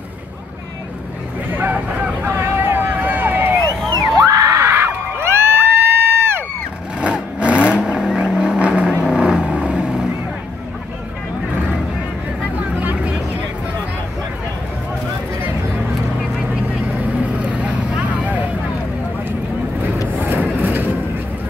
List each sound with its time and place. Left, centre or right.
1.5 s vehicle: right
4.0 s crowd: right
7.0 s vehicle: centre
7.8 s vehicle: centre
17.4 s vehicle: right
20.2 s vehicle: right